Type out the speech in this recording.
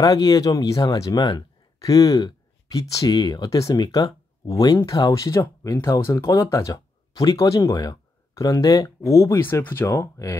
말하기에 좀 이상하지만 그 빛이 어땠습니까? Went out이죠. Went out은 꺼졌다죠. 불이 꺼진 거예요. 그런데 of itself죠. 예.